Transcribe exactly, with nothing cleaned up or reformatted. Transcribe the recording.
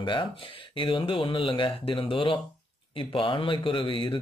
இது வந்து ஒன்றும் இல்லைங்க, தினந்தோறும் இப்போ ஆண்மை குறைவு இருக்கு.